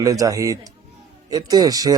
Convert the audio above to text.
জাহিদ। এতে সে।